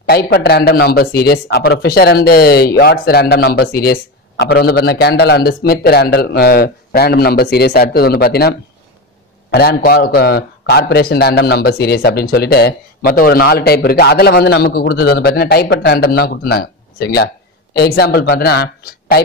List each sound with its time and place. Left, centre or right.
0.1 s a man's voice: left